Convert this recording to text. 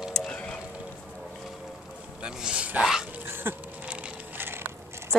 That means cat.